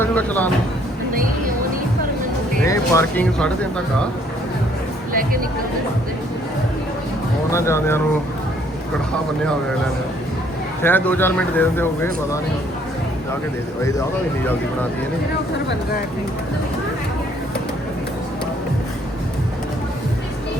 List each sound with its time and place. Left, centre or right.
0.0 s speech: centre
2.6 s speech: centre
5.1 s speech: right
7.5 s speech: centre
10.8 s speech: centre